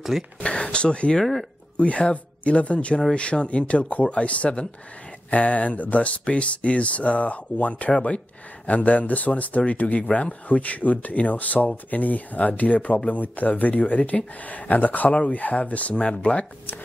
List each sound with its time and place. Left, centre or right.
0.4 s speech: left
1.2 s speech: centre
1.8 s speech: left